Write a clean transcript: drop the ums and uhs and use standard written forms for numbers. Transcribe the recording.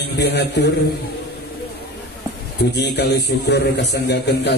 Pihatur puji kali syukur kasanggakeun ka.